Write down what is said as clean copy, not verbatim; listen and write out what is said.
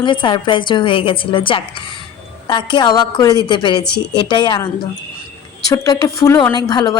Surprised হয়ে গেছিলো। যাক, তাকে অবাক করে দিতে পেরেছি, এটাই আনন্দ। ছোট্ট একটা ফুলও অনেক ভালোবাসা।